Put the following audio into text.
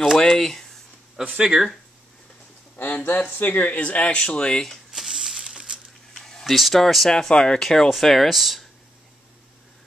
Away a figure, and that figure is actually the Star Sapphire Carol Ferris.